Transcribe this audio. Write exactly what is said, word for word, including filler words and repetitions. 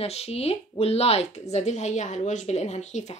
She will like، زاد لها إياها الوجبة لأنها نحيفه.